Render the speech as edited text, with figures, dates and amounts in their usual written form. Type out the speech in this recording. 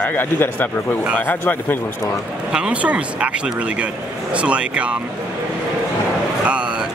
I do gotta stop real quick. How'd you like the Pendulum Storm? Pendulum Storm was actually really good. So like,